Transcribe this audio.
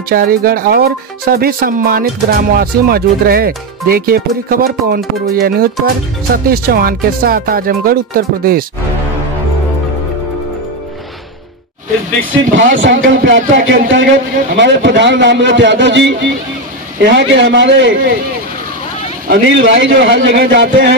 कर्मचारीगण और सभी सम्मानित ग्रामवासी मौजूद रहे। देखिए पूरी खबर पवन पूर्वैया न्यूज पर सतीश चौहान के साथ आजमगढ़, उत्तर प्रदेश। इस विकसित भारत संकल्प यात्रा के अंतर्गत हमारे प्रधान रामरथ यादव जी, यहाँ के हमारे अनिल भाई जो हर जगह जाते हैं।